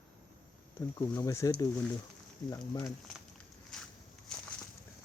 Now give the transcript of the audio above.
ต้นกลุ่มลองไป search ดูกันดูหลังบ้าน